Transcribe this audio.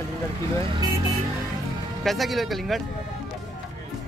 कलिंगड़ kilo है. कैसा kilo है कलिंगड़?